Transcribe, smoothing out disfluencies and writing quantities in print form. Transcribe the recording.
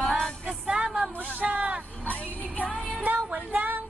Pagkasama mo siya, ay ligaya na walang.